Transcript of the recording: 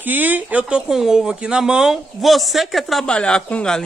Aqui eu tô com um ovo aqui na mão. Você quer trabalhar com galinha?